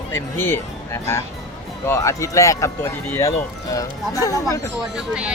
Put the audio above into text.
เต็มที่นะคะ ก็อาทิตย์แรกทำตัวดีๆนะลูกเออ ระมัดระวังตัวดีๆนะ